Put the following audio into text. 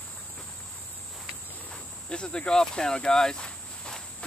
This is the Golf Channel, guys.